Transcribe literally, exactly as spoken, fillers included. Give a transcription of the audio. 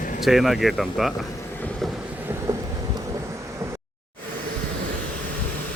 China gate ಅಂತ.